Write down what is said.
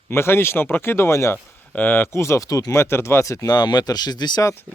Механічного прокидування. Кузов тут 1,20 м на 1,60 м.